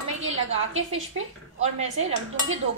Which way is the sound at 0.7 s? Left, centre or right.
Right.